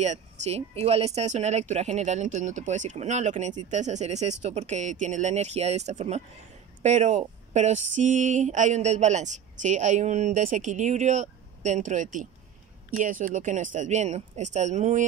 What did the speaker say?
¿Sí? Igual esta es una lectura general, entonces no te puedo decir como, no, lo que necesitas hacer es esto porque tienes la energía de esta forma, pero sí hay un desbalance, ¿sí? Hay un desequilibrio dentro de ti y eso es lo que no estás viendo. Estás muy